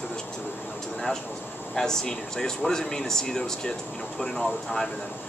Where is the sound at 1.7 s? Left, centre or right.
Centre.